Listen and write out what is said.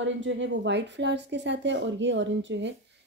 Orange जो है वो वाइट फ्लावर्स के साथ है और ये ऑरेंज जो है।